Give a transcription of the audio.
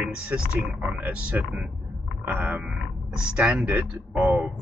Insisting on a certain standard of